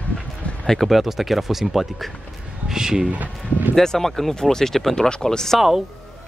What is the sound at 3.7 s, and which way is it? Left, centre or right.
Speech, centre.